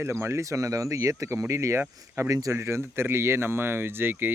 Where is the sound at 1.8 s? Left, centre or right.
Right.